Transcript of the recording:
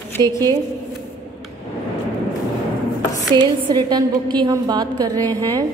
देखिए, sales return book की हम बात कर रहे हैं।